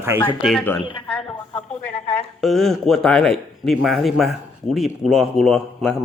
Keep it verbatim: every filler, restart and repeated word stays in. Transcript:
ไทยชัดเจนก่อน นะคะระวังคำพูดด้วยนะคะ เออกลัวตายแหละรีบมารีบมา กูรีบกูรอกูรอมา。